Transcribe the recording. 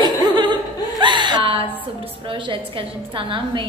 Sobre os projetos que a gente tá na mente.